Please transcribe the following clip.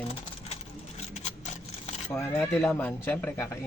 Kuha natin laman, syempre kakainin.